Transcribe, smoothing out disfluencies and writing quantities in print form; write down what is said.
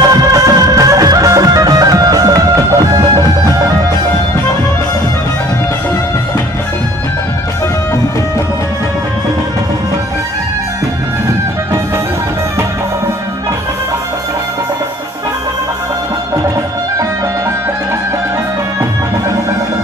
(no speech)